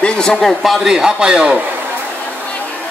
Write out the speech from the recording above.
Bênção com o Padre Rafael.